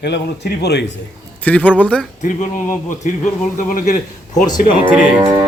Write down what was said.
এগুলো মনে 3-4 হয়ে গেছে। 3-4 বলতে? 3-4 বলতে মনে করি 4 ছিল, এখন 3 হয়ে গেছে।